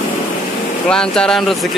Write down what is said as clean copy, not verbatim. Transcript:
Kelancaran rezeki.